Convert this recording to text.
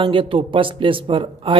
तो first place पर।